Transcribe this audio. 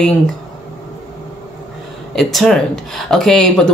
It turned, okay? But the